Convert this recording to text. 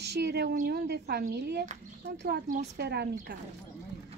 Și reuniuni de familie într-o atmosferă amicală.